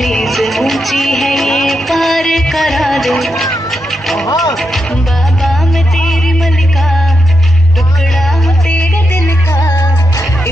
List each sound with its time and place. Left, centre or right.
0.0 s music: centre
3.7 s vehicle: centre
5.4 s music: centre
9.1 s music: left
9.8 s music: left